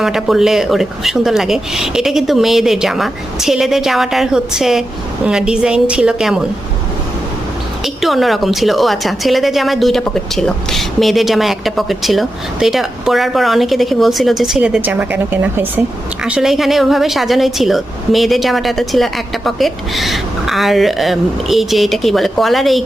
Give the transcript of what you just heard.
জামাটা পরলে ওরে খুব সুন্দর লাগে। এটা কিন্তু মেয়েদের জামা, ছেলেদের জামাটার হচ্ছে ডিজাইন ছিল কেমন, একটু অন্যরকম ছিল। ও আচ্ছা, ছেলেদের জামায় দুইটা পকেট ছিল, মেয়েদের জামায় একটা পকেট ছিল। তো এটা পরার পর অনেকে দেখে বলছিল যে ছেলেদের জামা কেন কেনা হয়েছে। আসলে এখানে ওভাবে সাজানোই ছিল। মেয়েদের জামাটাতে ছিল একটা পকেট, আর এই যে এটা কি বলে কলার এই।